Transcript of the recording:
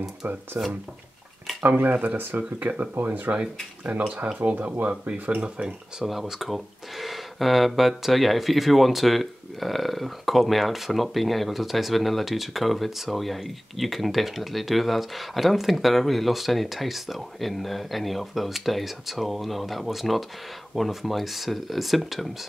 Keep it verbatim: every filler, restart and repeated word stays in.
But um, I'm glad that I still could get the points right and not have all that work be for nothing. So that was cool. Uh, but uh, yeah, if, if you want to uh, call me out for not being able to taste vanilla due to COVID, so yeah, you, you can definitely do that. I don't think that I really lost any taste though in uh, any of those days at all. No, that was not one of my sy- symptoms.